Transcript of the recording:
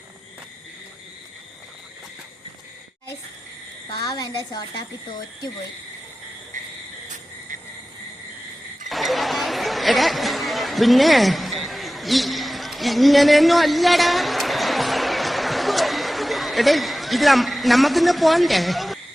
Guys, പാവം എന്റെ ചോട്ടാപ്പി തോറ്റുപോയി. എടാ പിന്നെ ഇങ്ങനെയൊന്നും അല്ലടാ. എടാ, ഇത് നമുക്കിന്ന് പോണ്ടേ?